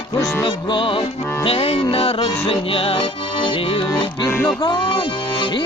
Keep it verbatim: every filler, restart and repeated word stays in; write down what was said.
Кожного день народження, і у бідного, і